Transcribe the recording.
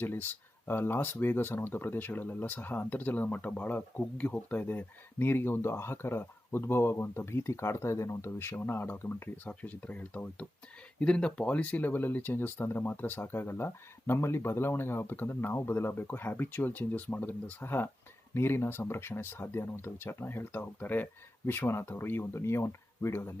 Loss Vegas ಅನ್ನುವಂಥ ಪ್ರದೇಶಗಳಲ್ಲೆಲ್ಲ ಸಹ ಅಂತರ್ಜಲದ ಮಟ್ಟ ಬಹಳ ಕುಗ್ಗಿ ಹೋಗ್ತಾ ಇದೆ, ನೀರಿಗೆ ಒಂದು ಹಾಹಾಕಾರ ಉದ್ಭವ ಆಗುವಂಥ ಭೀತಿ ಕಾಡ್ತಾ ಇದೆ ಅನ್ನುವಂಥ ವಿಷಯವನ್ನು ಆ ಡಾಕ್ಯುಮೆಂಟ್ರಿ ಸಾಕ್ಷ್ಯಚಿತ್ರ ಹೇಳ್ತಾ ಹೋಯಿತು. ಇದರಿಂದ ಪಾಲಿಸಿ ಲೆವೆಲಲ್ಲಿ ಚೇಂಜಸ್ ತಂದರೆ ಮಾತ್ರ ಸಾಕಾಗಲ್ಲ, ನಮ್ಮಲ್ಲಿ ಬದಲಾವಣೆ ಆಗಬೇಕಂದ್ರೆ ನಾವು ಬದಲಾಗಬೇಕು. ಹ್ಯಾಬಿಚುವಲ್ ಚೇಂಜಸ್ ಮಾಡೋದ್ರಿಂದ ಸಹ ನೀರಿನ ಸಂರಕ್ಷಣೆ ಸಾಧ್ಯ ಅನ್ನುವಂಥ ವಿಚಾರನ ಹೇಳ್ತಾ ಹೋಗ್ತಾರೆ ವಿಶ್ವನಾಥ್ ಅವರು ಈ ಒಂದು ನಿಯೋನ್ ವಿಡಿಯೋದಲ್ಲಿ.